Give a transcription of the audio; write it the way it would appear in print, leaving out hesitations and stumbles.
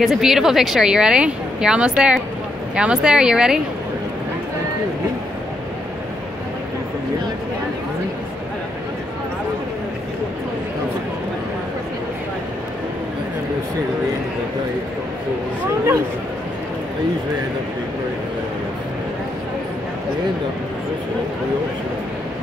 It's a beautiful picture. Are you ready? You're almost there. You're almost there. You ready? And we'll see at the end of the day it's got 4. I usually end up being very hilarious. They end up also the option.